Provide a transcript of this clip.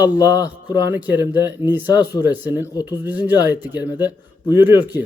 Allah Kur'an-ı Kerim'de Nisa suresinin 31. ayeti kerimede buyuruyor ki: